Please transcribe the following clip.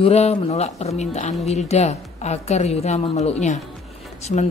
Yura menolak permintaan Wilda agar Yura memeluknya.